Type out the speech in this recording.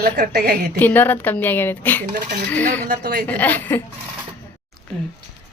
ಎಲ್ಲ ಕರೆಕ್ಟಾಗಿ ಆಗೈತಿ. ತಿನ್ನೋರದ್ ಕಮ್ಮಿ ಆಗ್ಯಾವ ಇದಕ್ಕೆ. ತಿನ್ನೋರ್ ಕಮ್ಮಿ, ತಿನ್ನೋರ್ ಬಂದಾರ ತಗೋ ಐತಿ.